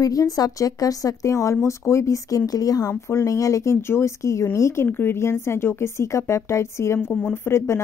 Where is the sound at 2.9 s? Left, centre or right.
Left.